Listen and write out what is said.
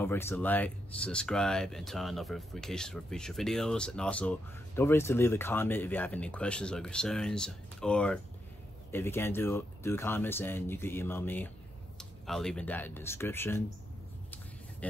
Don't forget to like, subscribe, and turn on notifications for future videos. And also, don't forget to leave a comment if you have any questions or concerns, or if you can't do comments, and you can email me. I'll leave that in the description.